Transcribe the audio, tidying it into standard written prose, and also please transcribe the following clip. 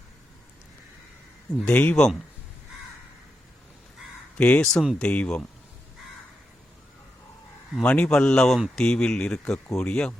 தெய்வம், பேசும் தெய்வம், மணிபல்லவம் தீவில் இருக்கக்கூடிய.